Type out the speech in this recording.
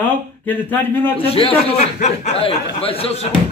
Que ele está de 1932. Aí, vai ser o segundo.